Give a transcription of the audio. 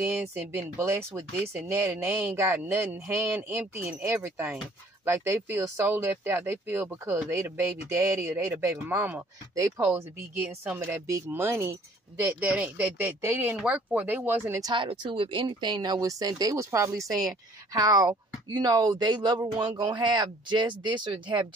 And been blessed with this and that, and they ain't got nothing, hand empty and everything. Like, they feel so left out. They feel because they the baby daddy or they the baby mama, they supposed to be getting some of that big money that they didn't work for. They wasn't entitled to. If anything that was sent, they was probably saying how, you know, they loved one gonna have just this or have.